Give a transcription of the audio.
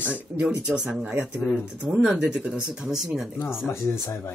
料理長さんがやってくれるって、どんなん出てくるのかすごい楽しみなんだけどさ。まあ自然栽培。